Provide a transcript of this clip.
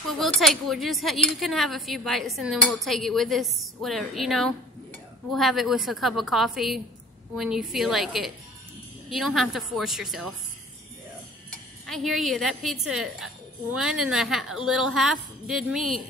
Well, you can have a few bites and then we'll take it with us, whatever, you know. Yeah. We'll have it with a cup of coffee when you feel like it. You don't have to force yourself. Yeah. I hear you. That pizza, one and a little half did me.